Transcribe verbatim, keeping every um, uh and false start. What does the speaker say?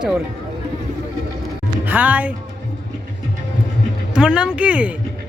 High, তোমার নাম কি?